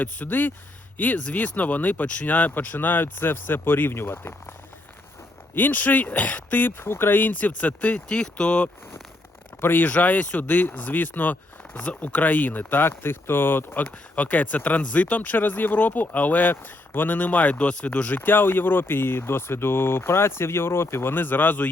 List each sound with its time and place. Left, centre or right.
0.0 s speech: left
5.5 s speech: left
9.6 s speech: left
9.9 s speech: left
13.8 s speech: left